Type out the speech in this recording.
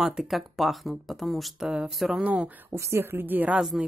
Как пахнут, потому что все равно у всех людей разные.